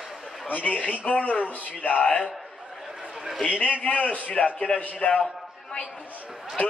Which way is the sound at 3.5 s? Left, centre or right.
Left.